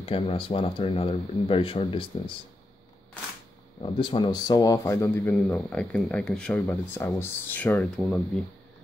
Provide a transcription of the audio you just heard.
Cameras one after another in very short distance. Now, this one was so off, I don't even know. I can show you, but I was sure it will not be.